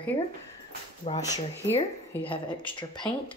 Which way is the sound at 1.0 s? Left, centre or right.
Centre.